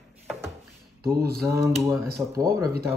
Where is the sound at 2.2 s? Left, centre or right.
Centre.